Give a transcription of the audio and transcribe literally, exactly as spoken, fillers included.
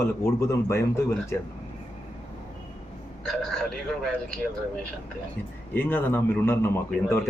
వాళ్ళకి ఓడిపోతాం భయంతో ఇవన్నీ చేద్దాం. క- కలియుగం రాజకీయాలు రమేష్, అంతే. ఏం కాదన్నా, మీరు ఉన్నారన్నా మాకు ఎంతవరకు.